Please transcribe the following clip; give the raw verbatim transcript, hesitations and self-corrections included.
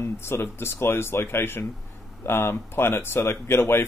sort of disclosed location um, planet so they could get away.